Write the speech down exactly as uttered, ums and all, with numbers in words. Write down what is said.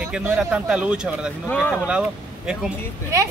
Es que no era tanta lucha, ¿verdad? Sino que este volado es como...